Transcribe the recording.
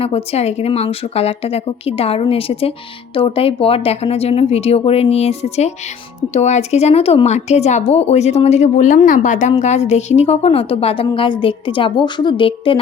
করছে। আর এখানে মাংসর কালারটা দেখো কি দারুণ এসেছে। তো ওটাই বর দেখানোর জন্য ভিডিও করে নিয়ে এসেছে। তো আজকে জানো তো মাঠে যাব, ওই যে তোমাদেরকে বললাম না বাদাম গাছ দেখিনি কখনো, তো বাদাম গাছ দেখতে যাব। শুধু দেখতে না।